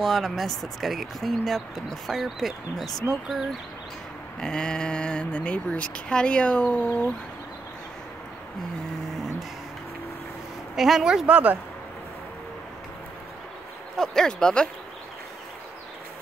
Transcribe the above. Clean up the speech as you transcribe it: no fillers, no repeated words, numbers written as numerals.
Lot of mess that's got to get cleaned up, and the fire pit and the smoker and the neighbor's catio. And hey, hun, where's Bubba? Oh, there's Bubba.